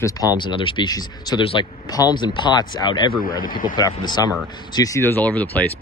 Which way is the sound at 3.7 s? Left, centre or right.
Centre.